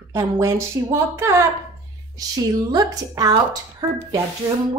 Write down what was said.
And when she woke up, she looked out her bedroom